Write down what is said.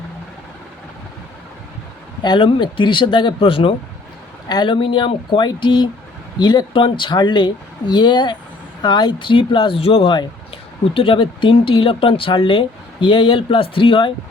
30-এর দাগের প্রশ্ন, অ্যালুমিনিয়াম কয়টি ইলেকট্রন ছাড়লে AI3+ যোগ হয়? উত্তর হবে 3টি ইলেকট্রন ছাড়লে Al+3 হয়।